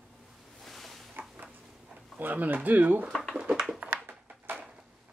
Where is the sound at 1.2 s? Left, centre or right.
Right.